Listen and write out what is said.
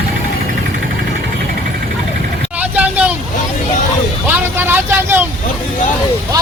రాజ్యాంగం, భారత రాజ్యాంగం.